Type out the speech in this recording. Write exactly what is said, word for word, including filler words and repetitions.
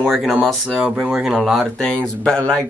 Working on myself, been working on a lot of things, but like.